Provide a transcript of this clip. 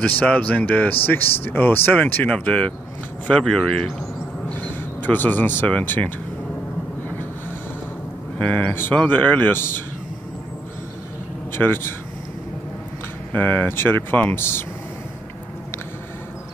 The Sabz in the 17th of the February 2017. It's one of the earliest cherry plums.